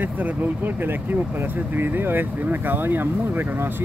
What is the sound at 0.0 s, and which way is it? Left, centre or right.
Speech, right.